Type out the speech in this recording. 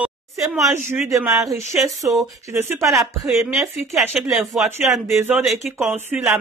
C'est moi jouir de ma richesse. Oh. Je ne suis pas la première fille qui achète les voitures en désordre et qui construit la